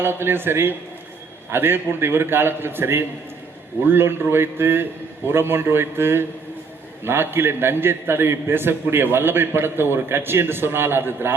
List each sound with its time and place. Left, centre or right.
0.0 s a man's voice: right